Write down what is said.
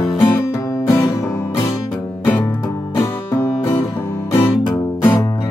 (no speech)